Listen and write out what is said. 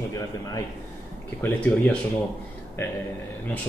Direbbe mai che quelle teorie non sono.